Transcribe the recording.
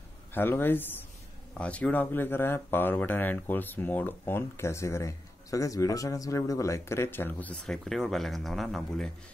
Hello guys, आज की video आपके लेकर आए हैं power button and calls mode on कैसे करें। So guys, video start करने से पहले वीडियो को लाइक करें, चैनल को सब्सक्राइब करें और बेल आइकन दबाना ना भूलें।